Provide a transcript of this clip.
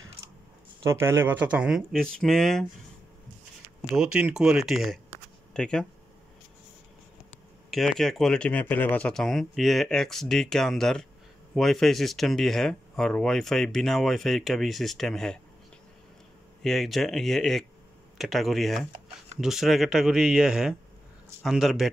तो पहले बताता हूँ, इसमें 2-3 क्वालिटी है, ठीक है। क्या क्या क्वालिटी मैं पहले बताता हूँ। ये XD के अंदर वाईफाई सिस्टम भी है और वाईफाई बिना वाईफाई का भी सिस्टम है। ये एक कैटेगरी है। दूसरा कैटेगरी ये है, अंदर।